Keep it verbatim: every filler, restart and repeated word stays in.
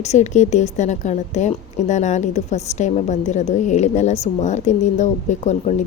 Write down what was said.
ಸೈಡ್ಗೆ ದೇವಸ್ಥಾನ ಕಾಣುತ್ತೆ. ಇದು ನಾನು ಇದು ಫಸ್ಟ್ ಟೈಮೇ ಬಂದಿರೋದು. ಹೇಳಿದ್ನಲ್ಲ, ಸುಮಾರು ದಿನದಿಂದ ಹೋಗಬೇಕು ಅಂದ್ಕೊಂಡಿದ್ದೆ.